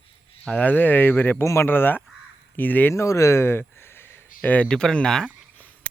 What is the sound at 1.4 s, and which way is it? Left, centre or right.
Speech, left.